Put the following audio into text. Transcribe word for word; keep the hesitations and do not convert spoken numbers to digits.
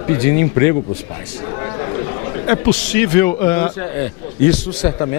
Pedindo emprego para os pais. É possível... Uh... Isso, é, isso certamente.